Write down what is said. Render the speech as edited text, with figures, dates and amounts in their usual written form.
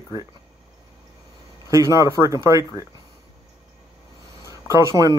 He's not a freaking patriot. Because when